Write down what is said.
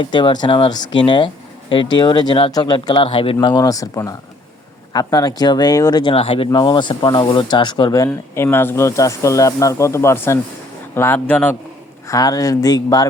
দেখতে পাচ্ছেন আমার স্ক্রিনে এটি original chocolate colour hybrid মাগুর মাছের পোনা। আপনারা কীভাবে এই অরিজিনাল হাইব্রিড মাগুর মাছের পোনাগুলো চাষ করবেন, এই মাছগুলো চাষ করলে আপনার কত পার্সেন্ট লাভজনক হারের দিক বাড়বে।